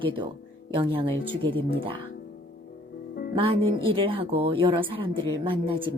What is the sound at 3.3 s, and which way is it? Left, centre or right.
A woman's voice, right.